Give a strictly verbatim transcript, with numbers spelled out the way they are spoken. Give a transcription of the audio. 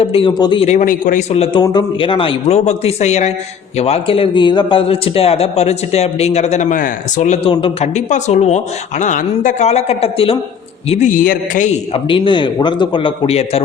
அப்படிங்கும் போது இறைவனை குறை சொல்ல தோன்றும். ஏன்னா நான் இவ்வளோ பக்தி செய்கிறேன், என் வாழ்க்கையில் இருந்து இதை பறிச்சுட்டேன் அதை பறிச்சுட்டேன் அப்படிங்கிறத நம்ம சொல்ல தோன்றும். கண்டிப்பாக சொல்லுவோம். ஆனால் அந்த காலகட்டத்திலும் இது இயற்கை அப்படின்னு உணர்ந்து கொள்ளக்கூடிய தருணம்.